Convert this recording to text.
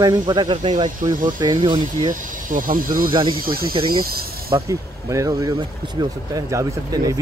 Timing पता करते हैं भाई, कोई हो ट्रेन भी होनी चाहिए तो हम ज़रूर जाने की कोशिश करेंगे। बाकी बने रहो वीडियो में, कुछ भी हो सकता है, जा भी सकते हैं नहीं भी।